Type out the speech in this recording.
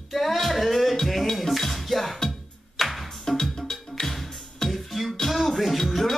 Gotta dance, yeah. If you blue and you don't